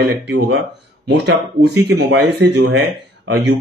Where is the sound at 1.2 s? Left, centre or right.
Right.